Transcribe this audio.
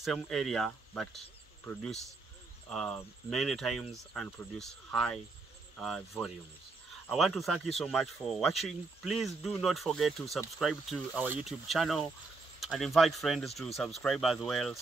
Same area, but produce many times and produce high volumes. I want to thank you so much for watching. Please do not forget to subscribe to our YouTube channel and invite friends to subscribe as well.